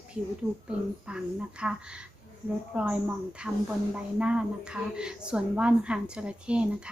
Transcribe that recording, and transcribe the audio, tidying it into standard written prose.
ผิวดูเปล่งปลั่งนะคะ ลดรอยหมองคล้ำบนใบหน้านะคะ ส่วนว่านหางจระเข้นะคะ